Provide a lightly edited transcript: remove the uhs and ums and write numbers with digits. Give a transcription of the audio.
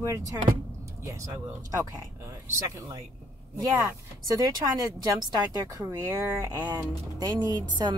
Where to turn? Yes, I will. Okay. Second light. Yeah. So they're trying to jumpstart their career and they need some.